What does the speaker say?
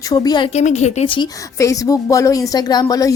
ছবি আর কি আমি ঘেটেছি, ফেসবুক বলো, ইনস্টাগ্রাম বলো।